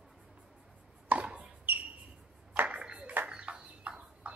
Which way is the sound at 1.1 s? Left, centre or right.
Right.